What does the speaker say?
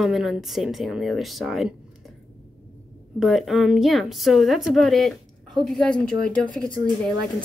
And on the same thing on the other side. But yeah, so that's about it. Hope you guys enjoyed. Don't forget to leave a like and